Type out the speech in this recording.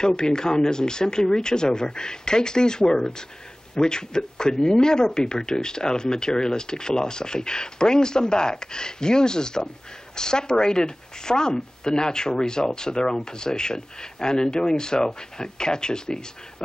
Utopian communism simply reaches over, takes these words, which could never be produced out of materialistic philosophy, brings them back, uses them, separated from the natural results of their own position, and in doing so, catches these